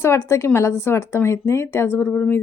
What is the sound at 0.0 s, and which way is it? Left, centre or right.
Speech, left.